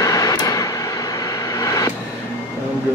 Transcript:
I'm